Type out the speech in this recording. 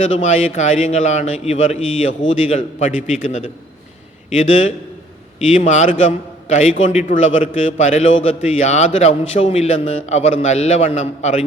മായ കാര്യങ്ങളാണ് ഇവർ ഈ യഹൂദികൾ പഠിപ്പിക്കുന്നത്. ഇത് ഈ മാർഗം കൈക്കൊണ്ടിട്ടുള്ളവർക്ക് പരലോകത്ത് യാതൊരു അംശവുമില്ലെന്ന് അവർ നല്ലവണ്ണം.